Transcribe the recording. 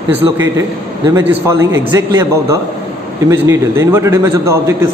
Is located. The image is falling exactly above the image needle. The inverted image of the object is